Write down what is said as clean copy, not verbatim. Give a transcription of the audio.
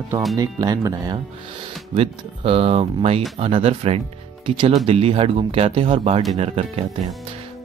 तो हमने एक प्लान बनाया with my another friend कि चलो दिल्ली हाट घूम के आते हैं और बाहर डिनर करके आते हैं।